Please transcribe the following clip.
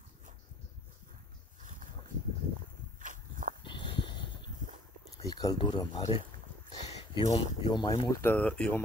E căldură mare. Eu mai multă.